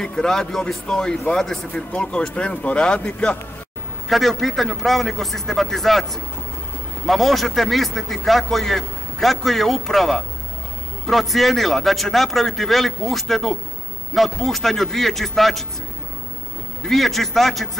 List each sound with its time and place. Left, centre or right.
0.0 s speech: centre
1.7 s speech: left
4.1 s a man's voice: centre
16.8 s a man's voice: centre